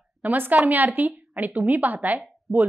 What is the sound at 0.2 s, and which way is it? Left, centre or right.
A woman's voice, right.